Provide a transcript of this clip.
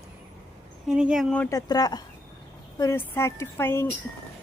എനിക്ക് അങ്ങോട്ടത്ര ഒരു സാറ്റിസ്ഫൈയിങ്.